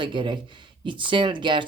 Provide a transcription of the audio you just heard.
Gerek. İçsel.